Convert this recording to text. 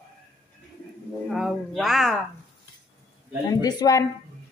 Oh, wow. And this one?